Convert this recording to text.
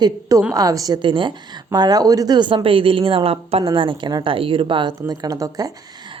കിട്ടും ആവശ്യത്തിന്. മഴ ഒരു ദിവസം പെയ്തില്ലെങ്കിൽ നമ്മൾ അപ്പം തന്നെ നനയ്ക്കണം കേട്ടോ ഈ ഒരു ഭാഗത്ത് നിൽക്കണതൊക്കെ.